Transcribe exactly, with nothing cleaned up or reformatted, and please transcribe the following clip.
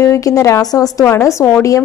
ഉപയോഗിക്കുന്ന രാസവസ്തുവാണ് സോഡിയം.